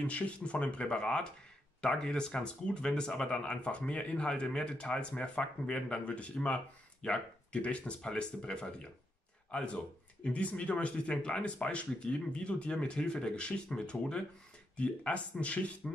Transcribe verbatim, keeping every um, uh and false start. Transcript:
Schichten von dem Präparat, da geht es ganz gut. Wenn es aber dann einfach mehr Inhalte, mehr Details, mehr Fakten werden, dann würde ich immer ja, Gedächtnispaläste präferieren. Also, in diesem Video möchte ich dir ein kleines Beispiel geben, wie du dir mit Hilfe der Geschichtenmethode die ersten Schichten